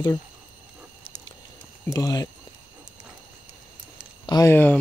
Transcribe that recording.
But I